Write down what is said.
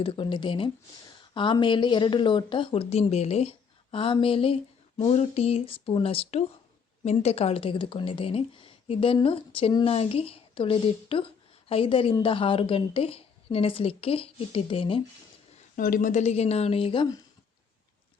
ತೆಗೆದುಕೊಂಡಿದ್ದೇನೆ. ಆಮೇಲೆ 2 ಲೋಟ ಉದ್ದಿನಬೇಳೆ, ಆಮೇಲೆ 3 ಟೀ ಸ್ಪೂನಷ್ಟು ಮೆಂತೆಕಾಳು ತೆಗೆದುಕೊಂಡಿದ್ದೇನೆ. ಇದನ್ನು ಚೆನ್ನಾಗಿ ತೊಳೆದಿಟ್ಟು 5ರಿಂದ 6 ಗಂಟೆ ನೆನೆಸಲಿಕ್ಕೆ ಇಟ್ಟಿದ್ದೇನೆ. ನೋಡಿ, ಮೊದಲಿಗೆ ನಾನು ಈಗ.